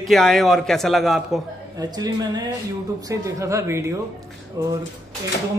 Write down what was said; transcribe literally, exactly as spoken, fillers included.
के आए और कैसा लगा आपको? एक्चुअली मैंने यूट्यूब से देखा था वीडियो और एक दो।